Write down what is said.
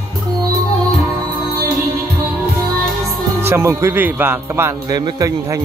Chào mừng quý vị và các bạn đến với kênh Thanh.